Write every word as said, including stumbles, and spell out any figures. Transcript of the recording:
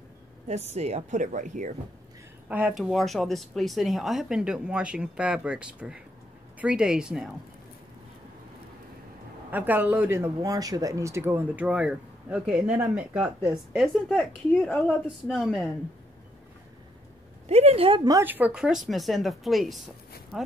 Let's see. I'll put it right here. I have to wash all this fleece anyhow. I have been doing washing fabrics for three days now. I've got a load in the washer that needs to go in the dryer. Okay, and then I got this. Isn't that cute? I love the snowman. They didn't have much for Christmas in the fleece. I